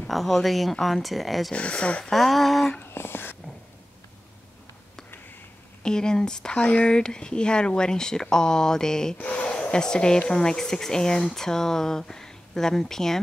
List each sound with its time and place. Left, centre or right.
0.1 s speech: centre
1.5 s speech: left
2.0 s speech: centre
2.8 s a sound: left
5.8 s speech: centre